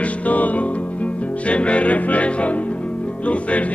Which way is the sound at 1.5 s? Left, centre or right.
Left.